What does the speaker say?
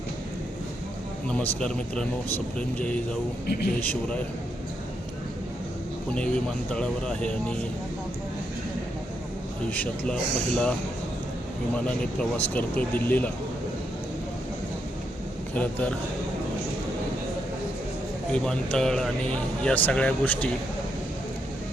नमस्कार मित्रांनो, सप्रेम जय जिजाऊ, जय शिवराय. पुणे विमानतळावर आहे आणि आयुष्यातला पहिला विमानाने प्रवास करतोय दिल्लीला. खरं तर विमानतळ आणि या सगळ्या गोष्टी.